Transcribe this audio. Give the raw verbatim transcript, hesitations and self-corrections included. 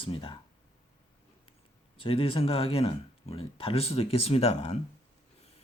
저희들이 생각하기에는 물론 다를 수도 있겠습니다만.